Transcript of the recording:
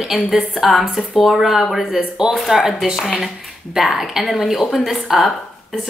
In this Sephora, what is this, All-Star Edition bag. And then when you open this up, this